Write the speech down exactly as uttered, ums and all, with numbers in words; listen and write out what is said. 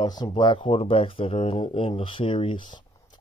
Uh, some black quarterbacks that are in, in the series.